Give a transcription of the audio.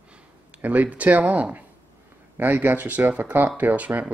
And leave the tail on. Now you got yourself a cocktail shrimp.